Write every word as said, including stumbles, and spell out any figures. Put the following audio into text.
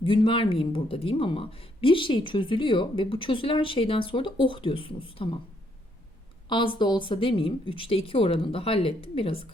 Gün vermeyeyim burada diyeyim ama bir şey çözülüyor ve bu çözülen şeyden sonra da oh diyorsunuz, tamam. Az da olsa demeyeyim, üçte iki oranında hallettim, biraz.